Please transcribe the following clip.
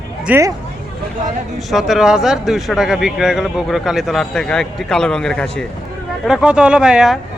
জি, 17,200 টাকা বিক্রি হয়ে গেল বগুড়া কালীতলার থেকে একটি কালো রঙের খাসি। এটা কত হলো ভাইয়া?